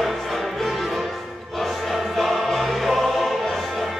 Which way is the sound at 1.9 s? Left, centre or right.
Centre.